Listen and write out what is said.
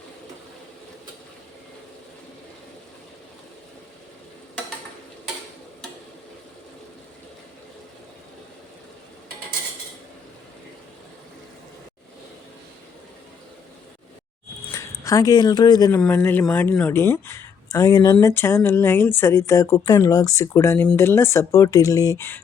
ಹಾಗೆ ಎಲ್ಲರೂ ಇದನ್ನು ಮನೇಲಿ ಮಾಡಿ ನೋಡಿ. ಹಾಗೆ ನನ್ನ channel Nile Saritha cook and vlogs ಕೂಡ ನಿಮ್ಮದೆಲ್ಲ ಸಪೋರ್ಟ್ ಇರಲಿ.